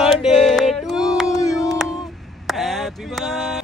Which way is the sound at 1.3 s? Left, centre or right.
Centre.